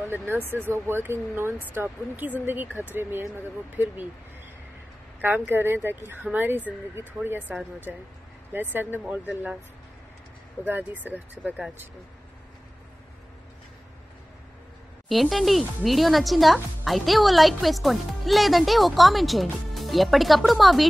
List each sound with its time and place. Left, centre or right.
0.3 s speech: right
5.5 s speech: right
8.5 s speech: right
10.6 s speech: right
15.0 s speech: centre